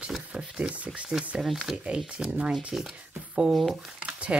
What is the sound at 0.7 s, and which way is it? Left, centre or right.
Speech, centre.